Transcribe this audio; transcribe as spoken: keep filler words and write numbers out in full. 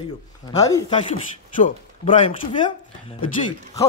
هذه تاع الكبش، شوف إبراهيم شوف فيها تجي.